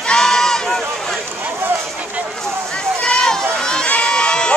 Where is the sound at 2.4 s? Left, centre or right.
Centre.